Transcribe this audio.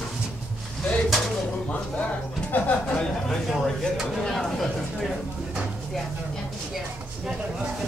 Hey, I'm gonna put mine back. I know where I get it. Yeah. Yeah.